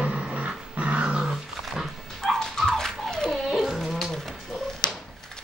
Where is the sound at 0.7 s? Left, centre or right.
Right.